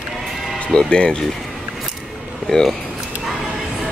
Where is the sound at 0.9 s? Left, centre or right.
Left.